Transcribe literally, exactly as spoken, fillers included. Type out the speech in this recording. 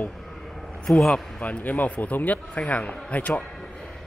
Phù hợp và những cái màu phổ thông nhất khách hàng hay chọn.